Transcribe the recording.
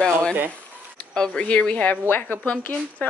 Okay. Over here we have Whack-A-Pumpkin. Is that